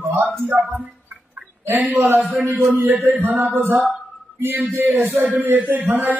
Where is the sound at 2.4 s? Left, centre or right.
Right.